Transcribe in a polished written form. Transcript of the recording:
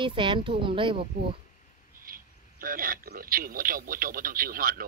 400,000 ทุ่มเลยบ่ปู่ ซื้อบ่ เจ้าบ่ต้องซื้อฮอดด